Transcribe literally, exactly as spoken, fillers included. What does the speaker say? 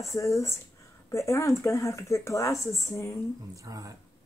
Glasses, but Aaron's gonna have to get glasses soon. That's right.